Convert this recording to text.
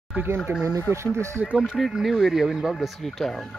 Begin communication. This is a complete new area in Wapda City town.